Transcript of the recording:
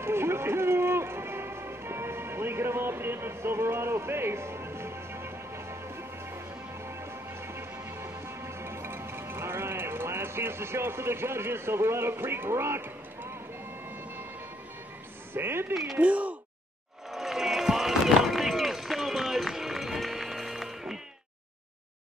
Linking them up in the Silverado face. All right, last chance to show up for the judges. Silverado Creek Rock. Sending it. Awesome. Thank you so much.